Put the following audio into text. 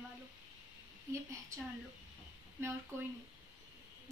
वालों, ये पहचान लो, मैं और कोई नहीं।